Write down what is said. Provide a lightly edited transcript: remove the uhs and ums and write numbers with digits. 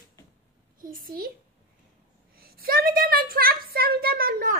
You see? Some of them are trapped, some of them are not.